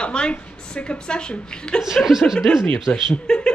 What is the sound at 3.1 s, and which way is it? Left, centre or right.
Speech, centre.